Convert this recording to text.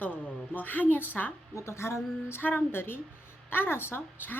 또 뭐 항해사, 뭐 또 다른 사람들이 따라서 잘.